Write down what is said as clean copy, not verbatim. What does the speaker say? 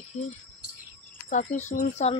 देखिए काफ़ी सुनसान।